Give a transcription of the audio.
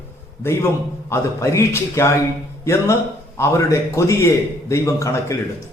ദൈവം അത് പരീക്ഷയ്ക്കായി എന്ന് അവരുടെ കൊതിയെ ദൈവം കണക്കിലെടുത്തു.